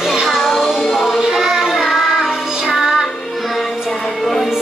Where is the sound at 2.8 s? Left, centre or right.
Centre.